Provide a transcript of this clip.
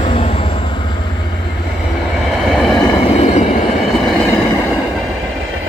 (no speech)